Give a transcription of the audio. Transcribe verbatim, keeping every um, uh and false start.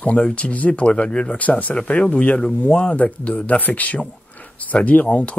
Qu'on a utilisé pour évaluer le vaccin. C'est la période où il y a le moins d'infections, c'est-à-dire entre